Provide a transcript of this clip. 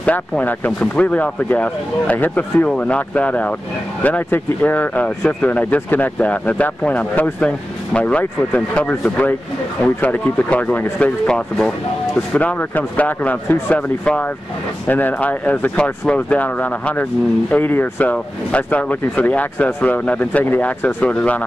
At that point, I come completely off the gas. I hit the fuel and knock that out. Then I take the air shifter and I disconnect that. And at that point, I'm coasting. My right foot then covers the brake, and we try to keep the car going as straight as possible. The speedometer comes back around 275, and then as the car slows down around 180 or so, I start looking for the access road, and I've been taking the access road at around